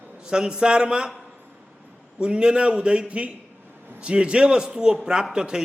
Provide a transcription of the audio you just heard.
સંસારમાં પુણ્યના ઉદયથી જે જે વસ્તુઓ પ્રાપ્ત થઈ.